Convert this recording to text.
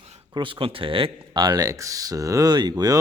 크로스 컨택 RX이고요.